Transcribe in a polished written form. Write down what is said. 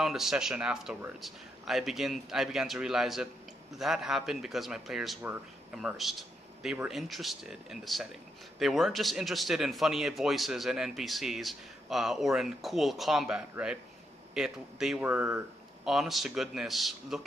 The session afterwards, I began to realize that that happened because my players were immersed. They were interested in the setting. They weren't just interested in funny voices and NPCs or in cool combat, right? They were honest to goodness looking.